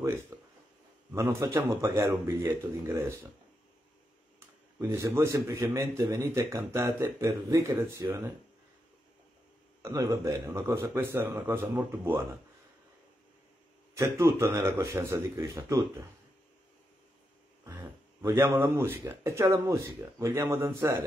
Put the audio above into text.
Questo, ma non facciamo pagare un biglietto d'ingresso. Quindi se voi semplicemente venite e cantate per ricreazione, a noi va bene, questa è una cosa molto buona. C'è tutto nella coscienza di Krishna, tutto. Vogliamo la musica, e c'è la musica, vogliamo danzare.